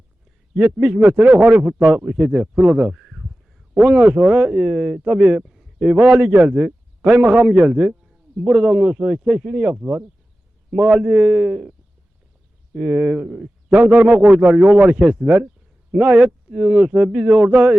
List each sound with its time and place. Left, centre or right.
0.6 s speech: right
2.9 s a sound: centre
3.8 s speech: right
5.5 s a sound: centre
5.8 s a man's voice: right
12.8 s speech: right
13.2 s a man's voice: centre
13.7 s speech: right
15.9 s speech: right